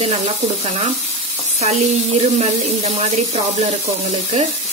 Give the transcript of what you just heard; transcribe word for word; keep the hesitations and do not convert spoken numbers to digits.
நல்லா கொடுக்கலாம். சளி, இருமல் இந்த மாதிரி ப்ராப்ளம் இருக்கவங்களுக்கு.